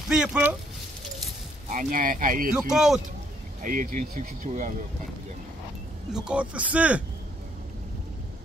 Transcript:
People, look out. I 1862 I work on them. Look out for see.